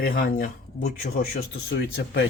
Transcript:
Зберігання будь-чого, що стосується печива.